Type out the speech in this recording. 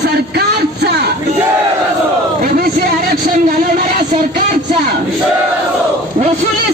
सरकारचा, ओबीसी आरक्षण घालवणाऱ्या सरकारचा, वसुली.